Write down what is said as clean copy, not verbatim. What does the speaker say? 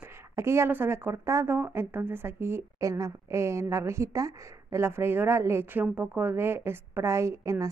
Aquí ya los había cortado, entonces aquí en la rejita de la freidora le eché un poco de spray en